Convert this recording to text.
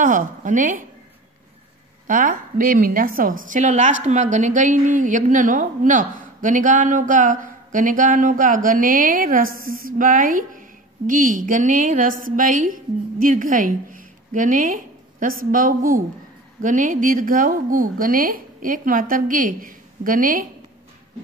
અને આ બે મીંડા સ. છેલ્લો લાસ્ટમાં ગને ગઈની યજ્ઞનો ન, ગને ગાનો ગા, ગને ગાનો ગા, ગને રસબાઈ ગી, ગને રસબાઈ દીર્ઘાઈ, ગને રસબૌ ગુ, ગને દીર્ઘ ગુ, ગને એક માતર ગે, ગને.